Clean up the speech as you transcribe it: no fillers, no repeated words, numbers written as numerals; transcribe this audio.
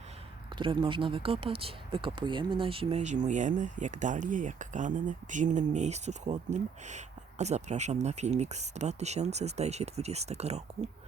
Które można wykopać. Wykopujemy na zimę, zimujemy, jak dalie, jak kanny, w zimnym miejscu, w chłodnym. A zapraszam na filmik z 2000, zdaje się, 20 roku.